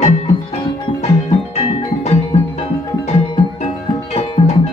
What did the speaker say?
(no speech)